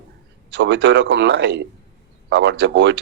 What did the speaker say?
ছবি তো এরকম নাই, বাবার যে বইটা।